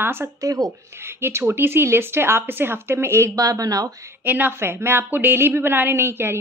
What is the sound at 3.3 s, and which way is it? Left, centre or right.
Speech, right.